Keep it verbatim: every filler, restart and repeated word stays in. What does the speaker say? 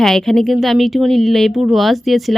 হ্যাঁ, এখানে কিন্তু আমি একটুখানি লেবুর রস দিয়েছিলাম।